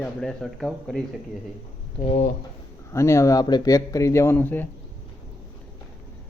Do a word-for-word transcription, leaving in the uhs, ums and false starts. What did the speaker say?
આપણે છંટકાવ કરી શકીએ છીએ. તો આને હવે આપણે પેક કરી દેવાનું છે.